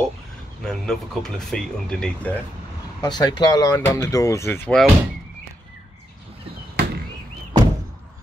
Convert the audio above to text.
And then another couple of feet underneath there. I say ply lined on the doors as well.